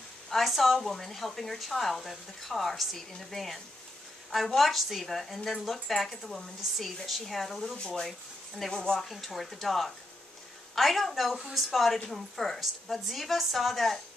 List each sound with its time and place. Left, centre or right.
0.3 s speech: centre
9.1 s speech: centre